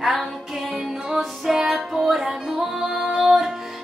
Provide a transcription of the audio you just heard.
Aunque no sea por amor.